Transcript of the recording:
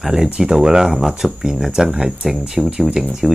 啊，你知道㗎啦，係嘛？出邊啊真係靜悄悄、靜悄。